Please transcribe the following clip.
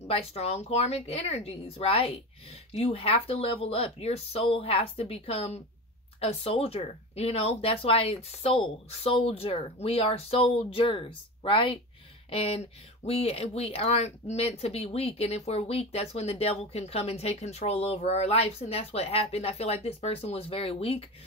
By strong karmic energies, right? You have to level up. Your soul has to become a soldier, you know? That's why it's soul, soldier. We are soldiers, right? And we aren't meant to be weak. And if we're weak, that's when the devil can come and take control over our lives. And that's what happened. I feel like this person was very weak.